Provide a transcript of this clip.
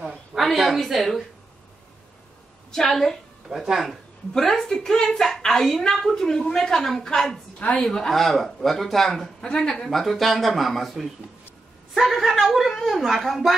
Anoyamwisa here uyu? Chale. Vatanga. Breast cancer haina kuti murume kana mukadzi. Aiwa. Ava vatotanga. Vatanga ka? Matotanga mama susu. Saka kana uri munhu akangwara.